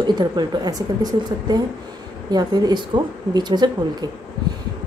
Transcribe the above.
इधर पलटो, ऐसे करके सिल सकते हैं या फिर इसको बीच में से खोल के।